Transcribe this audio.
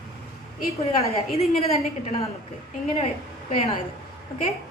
ഈ കുരു കളയുക. ഇതിങ്ങനെ തന്നെ കിട്ടണം നമുക്ക്, ഇങ്ങനെ വേണം ഇത്. ഓക്കെ.